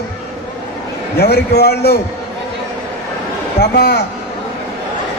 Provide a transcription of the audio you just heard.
ఎవరికి వాళ్ళు తమ.